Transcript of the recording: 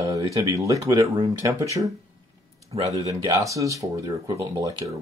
They tend to be liquid at room temperature rather than gases for their equivalent molecular